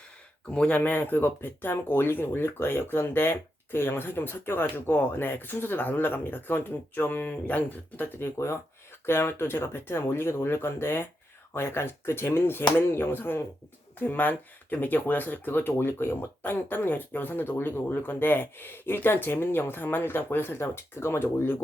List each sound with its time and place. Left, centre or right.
0.4 s speech: centre
0.8 s speech: left